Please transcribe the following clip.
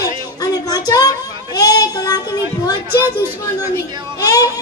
અને પાછળ 1 લાખની ફોજ છે દુશ્મનોની. એ.